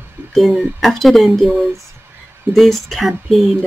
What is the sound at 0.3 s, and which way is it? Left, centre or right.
Speech, centre.